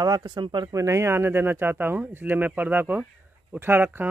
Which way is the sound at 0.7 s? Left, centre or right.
Right.